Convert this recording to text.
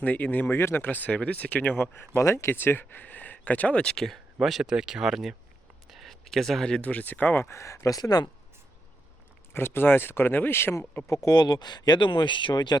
І неймовірно красивий. Дивіться, які в нього маленькі ці качалочки, бачите, які гарні. Таке взагалі дуже цікава рослина. Розповзається кореневищем по колу. Я думаю, що я